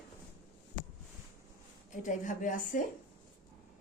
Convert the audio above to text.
এটা এইভাবে আছে।